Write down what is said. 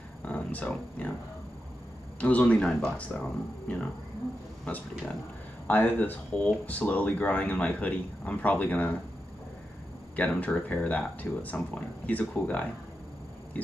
So yeah. It was only $9 though, you know, that's pretty good. I have this hole slowly growing in my hoodie. I'm probably gonna get him to repair that too at some point. He's a cool guy.